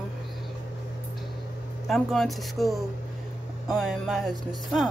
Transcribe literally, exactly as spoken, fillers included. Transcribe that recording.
I'm going to school on my husband's phone.